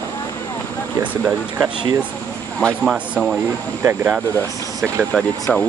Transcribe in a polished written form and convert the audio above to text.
Aqui é a cidade de Caxias, mais uma ação aí integrada da Secretaria de Saúde.